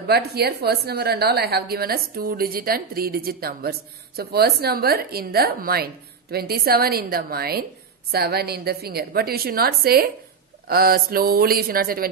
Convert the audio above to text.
But here first number and all I have given us 2 digit and 3 digit numbers. So first number in the mind, 27 in the mind, 7 in the finger. But you should not say slowly, you should not say.